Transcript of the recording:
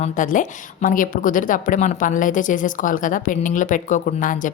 ఉంటుందిలే, మనకి ఎప్పుడు కుదిరితే అప్పుడే మన పనులు అయితే చేసేసుకోవాలి కదా, పెండింగ్లో పెట్టుకోకుండా అని చెప్పి.